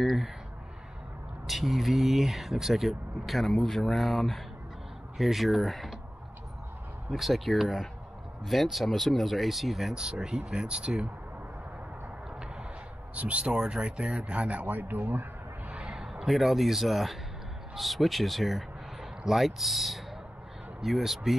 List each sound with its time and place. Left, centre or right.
0.0 s speech: centre
1.5 s speech: centre
7.1 s speech: centre
13.1 s speech: right
15.7 s speech: centre